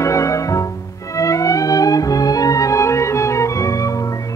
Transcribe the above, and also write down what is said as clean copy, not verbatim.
(no speech)